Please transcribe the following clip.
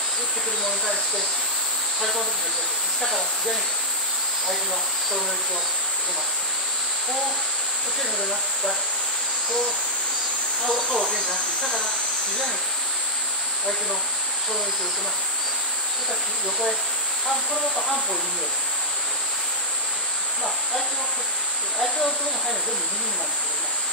打ってくるものに対して、最初の時に下から釣り上げて相手の正面打ちを受けます。こう受けるのではなくて、こう刃を受けるんじゃなくて、下から釣り上げて相手の正面打ちを受けます。そしたら横へ、これだと半歩右にですね。まあ、相手のところの範囲は全部右になんですけども。